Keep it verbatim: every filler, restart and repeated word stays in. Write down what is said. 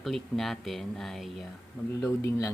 Click natin ay uh, maglo-loading lang.